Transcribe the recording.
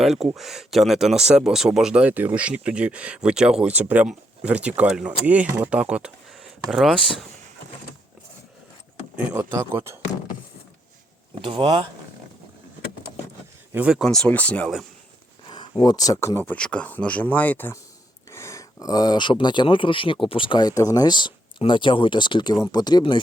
Педальку, тягнете на себе, освобождаєте, і ручник тоді витягується прям вертикально. І отак от раз. І отак от два. І ви консоль сняли. От ця кнопочка. Нажимаєте. Щоб натягнути ручник, опускаєте вниз, натягуєте, скільки вам потрібно. І